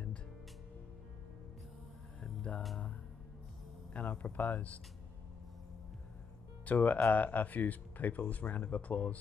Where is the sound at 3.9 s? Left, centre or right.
Left.